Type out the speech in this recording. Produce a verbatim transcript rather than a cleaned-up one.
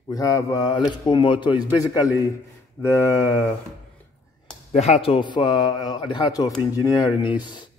We have uh, electrical motor. It's basically the the heart of uh, the heart of engineering is.